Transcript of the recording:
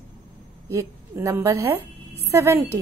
ये नंबर है 17।